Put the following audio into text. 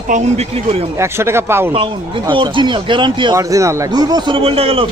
Pound বিক্রি করি আমরা। 100 টাকা পাউন্ড। পাউন্ড কিন্তু original, guarantee আছে। অরিজিনাল। 2 বছর বলতে গেল।